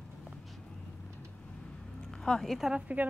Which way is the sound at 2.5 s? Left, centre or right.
Centre.